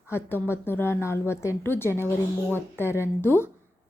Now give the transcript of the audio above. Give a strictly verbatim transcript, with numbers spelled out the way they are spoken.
ಹತ್ತೊಂಬತ್ತು ನೂರ ನಲವತ್ತೆಂಟು ಜನವರಿ ಮೂವತ್ತರಂದು.